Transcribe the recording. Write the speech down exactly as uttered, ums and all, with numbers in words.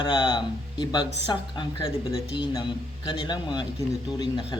Para ibagsak ang credibility ng kanilang mga itinuturing na.